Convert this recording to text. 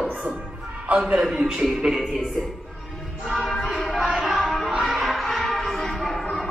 Olsun. Ankara Büyükşehir Belediyesi.